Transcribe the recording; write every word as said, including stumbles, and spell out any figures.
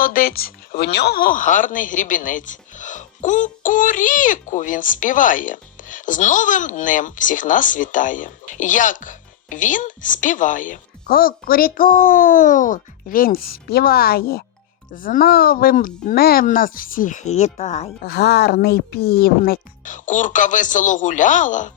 Молодець, в нього гарний грібінець. Кукуріку він співає. З новим днем всіх нас вітає. Як він співає. Кукуріку, він співає. З новим днем нас всіх вітає. Гарний півник. Курка весело гуляла.